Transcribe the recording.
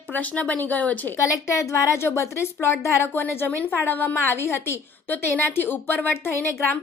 પ્રશ્ન બની ગયો છે. કલેક્ટર દ્વારા જો 32 પ્લોટ ધારકોને જમીન ફાળવવામાં આવી હતી, તો તેનાથી ઉપરવટ થઈને ગ્રામ